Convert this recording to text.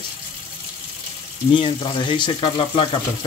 Mientras dejéis secar la placa perfectamente.